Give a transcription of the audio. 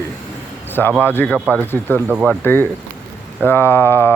సామాజిక పరిస్థితులను బట్టి.